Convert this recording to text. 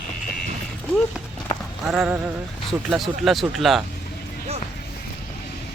अरे अरे अरे, सुटला सुटला सुटला.